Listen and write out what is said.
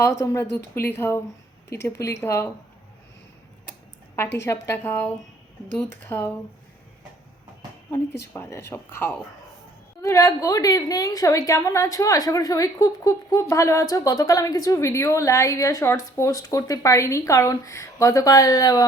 খাও তোমরা, দুধ পুলি খাও, পিঠে পুলি খাও, পাটিসাপটা খাও, দুধ খাও, অনেক কিছু পাওয়া যায়, সব খাও। বন্ধুরা গুড ইভিনিং, সবাই কেমন আছো? আশা করি সবাই খুব খুব খুব ভালো আছো। গতকাল আমি কিছু ভিডিও, লাইভ या শর্টস পোস্ট করতে পারিনি, কারণ গতকাল